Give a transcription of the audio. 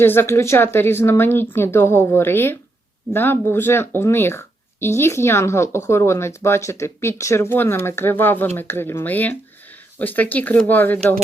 Заключати різноманітні договори, да, бо вже у них і їх янгол-охоронець, бачите, під червоними кривавими крильми. Ось такі криваві договори.